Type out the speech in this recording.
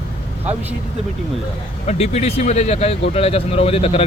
हा विषय तिथं मिटिंगमध्ये झाला. पण DPDC मध्ये ज्या काही घोटाळ्याच्या संदर्भामध्ये तक्रार.